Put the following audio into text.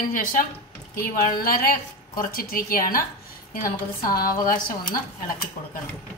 അതിനുശേഷം തീ വളരെ കുറച്ചിട്ടിരിക്കുകയാണ്. ഇനി നമുക്കത് സാവകാശം ഒന്ന് ഇളക്കി കൊടുക്കണം.